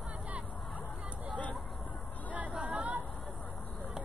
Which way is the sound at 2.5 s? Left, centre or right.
Right.